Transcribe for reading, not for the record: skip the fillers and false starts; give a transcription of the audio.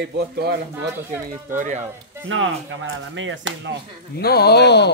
Vos todas las motos tienen historia. No, camarada mía, sí, no. No.